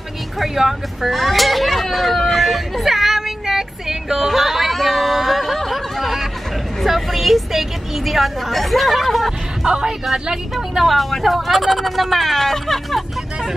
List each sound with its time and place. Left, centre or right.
0.6 s a sound: centre
6.8 s a woman's voice: centre
9.7 s speech: right
10.8 s a woman's voice: centre